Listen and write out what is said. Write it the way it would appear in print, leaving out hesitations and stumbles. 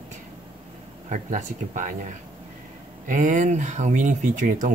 Hard plastic yung paa niya. And ang winning feature nito, ang